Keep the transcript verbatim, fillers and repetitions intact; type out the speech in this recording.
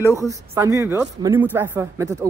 Logos staan nu in beeld, maar nu moeten we even met het